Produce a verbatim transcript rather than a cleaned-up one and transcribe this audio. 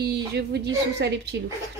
Je vous dis sous ça les petits loups.